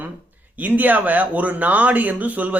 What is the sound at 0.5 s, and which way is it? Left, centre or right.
A man's voice, right.